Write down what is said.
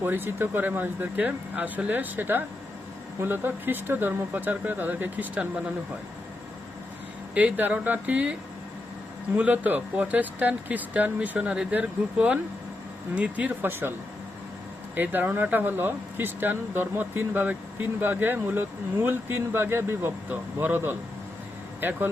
পরিচিত করে মানুষদেরকে, আসলে সেটা মূলত খ্রিস্ট ধর্ম প্রচার করে তাদেরকে খ্রিস্টান বানানো হয়। এই ধারণাটি মূলত প্রটেস্ট্যান্ট খ্রিস্টান মিশনারিদের গোপন নীতির ফসল। এই ধারণাটা হলো খ্রিস্টান ধর্ম তিন ভাগে মূল তিন ভাগে বিভক্ত বড় দল। এক।